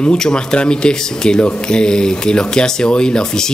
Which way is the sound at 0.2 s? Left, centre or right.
Left.